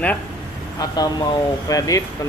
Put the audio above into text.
Atau mau kredit.